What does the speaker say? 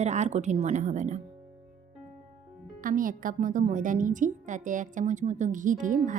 আর কঠিন মনে হবে না। আমি 1 কাপ মতো ময়দা নিয়েছি, তাতে 1 চামচ মতো ঘি দিয়ে ভালো।